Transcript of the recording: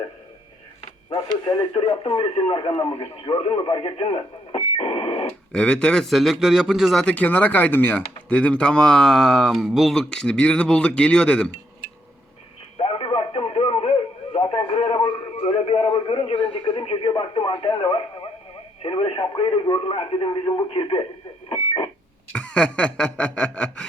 Nasıl selektör yaptın mı biri senin arkandan bugün? Gördün mü, fark ettin mi? Evet, selektör yapınca zaten kenara kaydım ya. Dedim tamam, bulduk şimdi, birini bulduk geliyor dedim. Ben bir baktım döndü. Zaten gri araba, öyle bir araba görünce benim dikkatimi çekiyor. Baktım anten de var. Seni böyle şapkayı da gördüm. Ha dedim bizim bu kirpi.